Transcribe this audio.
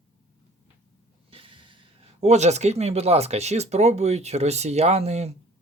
Отже, скажіть мені, будь ласка, чи спробують росіяни